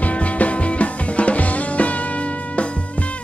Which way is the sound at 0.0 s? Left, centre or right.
Left.